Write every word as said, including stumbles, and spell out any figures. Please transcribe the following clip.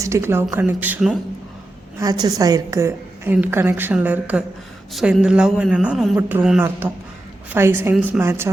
Love கனெக்ஷனும் matches ஆகிருக்கு and கனெக்ஷனில் இருக்குது. So இந்த லவ் என்னென்னா ரொம்ப ட்ரூன்னு அர்த்தம். Five science match.